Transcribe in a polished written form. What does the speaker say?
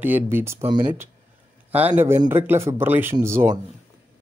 Beats per minute and a ventricular fibrillation zone.